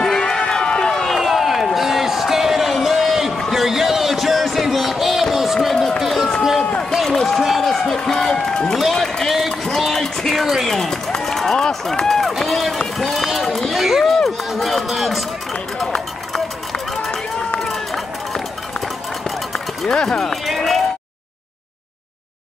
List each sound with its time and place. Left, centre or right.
0.0 s crowd: centre
1.1 s a sound: centre
5.9 s run: centre
9.8 s music: centre
10.6 s run: centre
11.6 s speech: centre
12.1 s run: centre
17.6 s run: centre
19.9 s speech: centre
20.4 s speech: centre